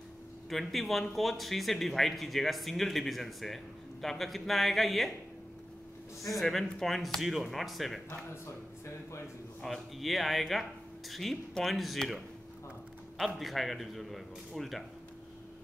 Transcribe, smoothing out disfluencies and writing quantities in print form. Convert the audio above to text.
21 को 3 से डिवाइड कीजिएगा सिंगल डिवीजन से, तो आपका कितना आएगा ये 7.0, not 7। हाँ, सॉरी, 7.0। और ये आएगा 3.0। हाँ। अब दिखाएगा divisible by 4 उल्टा।